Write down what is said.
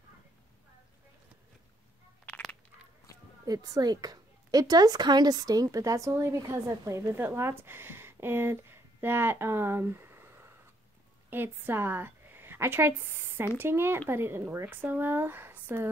It's like, it does kind of stink, but that's only because I played with it lots. And that, I tried scenting it, but it didn't work so well. So.